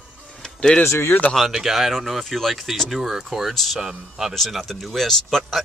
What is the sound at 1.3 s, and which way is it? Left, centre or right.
Speech, centre.